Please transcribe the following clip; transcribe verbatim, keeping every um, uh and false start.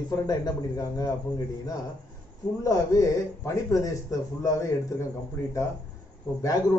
டிஃப்ரெண்ட்டாக என்ன பண்ணியிருக்காங்க அப்படின்னு கேட்டிங்கன்னா, ஃபுல்லாகவே பனி பிரதேசத்தை ஃபுல்லாகவே எடுத்திருக்காங்க கம்ப்ளீட்டாக. இப்போ பேக்ரவுண்ட்.